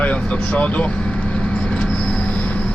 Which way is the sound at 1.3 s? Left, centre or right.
Left.